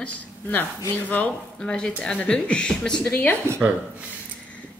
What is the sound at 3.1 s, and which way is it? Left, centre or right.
Speech, left.